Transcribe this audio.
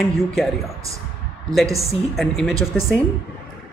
And eukaryotes. Let us see an image of the same.